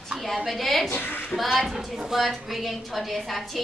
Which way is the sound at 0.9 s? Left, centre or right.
Left.